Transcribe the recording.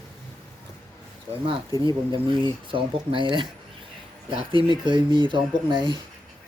สวยมากทีนี้ผมจะมีซองพกในแล้ว จากที่ไม่เคยมีซองพกใน